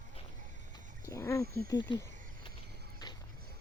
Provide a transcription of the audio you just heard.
ક્યાં કીધી હતી?